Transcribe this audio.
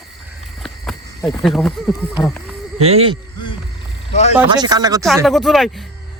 ভাই, অবস্থা তো খুব খারাপ। এই, আবার সে কান্না করতেছে। কান্না করতে ভাই।